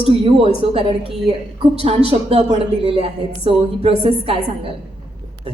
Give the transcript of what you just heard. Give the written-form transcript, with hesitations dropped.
To you also, कारण की खूप छान शब्द आपण दिलेले आहेत. सो ही प्रोसेस काय सांगाल?